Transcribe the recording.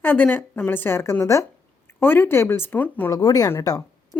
അതിന് നമ്മൾ ചേർക്കുന്നത് 1 ടേബിൾ സ്പൂൺ മുളക് പൊടിയാണ് കേട്ടോ.